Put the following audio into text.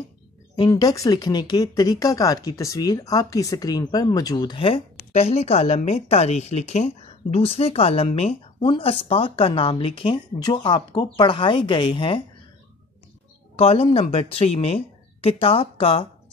Index लिखने के तरीक़ाकार की तस्वीर आपकी स्क्रीन पर मौजूद है। पहले कॉलम में तारीख लिखें, दूसरे कॉलम में उन असबाक का नाम लिखें जो आपको पढ़ाए गए हैं। कॉलम नंबर 3 में किताब का।